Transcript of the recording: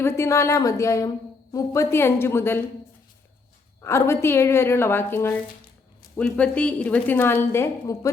24-ാം അധ്യായം 35 മുതൽ 67 വരെയുള്ള വാക്യങ്ങൾ. ഉൽപ്പത്തി 24-ന്റെ.